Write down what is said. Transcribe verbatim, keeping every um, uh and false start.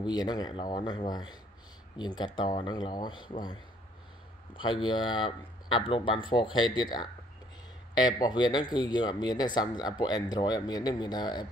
វាហ្នឹងល្អណាស់បាទយើងកាត់តហ្នឹងល្អបាទហើយវា upload បាន four K ទៀត។ App របស់វាហ្នឹងគឺយើងអត់មានទេសំពួក Android អត់មានទេមានតែ។